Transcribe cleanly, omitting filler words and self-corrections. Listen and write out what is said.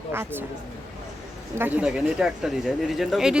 আচ্ছা। এই যে দেখেন, এটা একটা ডিজাইন, এই ডিজাইনটাও। এই।